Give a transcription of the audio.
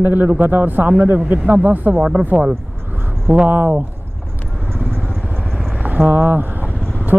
के लिए रुका था। और सामने देखो कितना मस्त वाटरफॉल, वाह। हाँ।